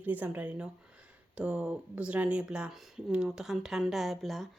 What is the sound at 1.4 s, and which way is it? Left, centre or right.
Speech, centre.